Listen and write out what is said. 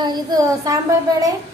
ಇದು ಸಾಂಬಾರು ಬೇಳೆ.